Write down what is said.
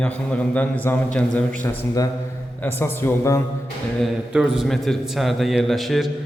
Yaxınlığında Nizami Gəncəvi küçəsində əsas yoldan 400 metr içəridə yerləşir.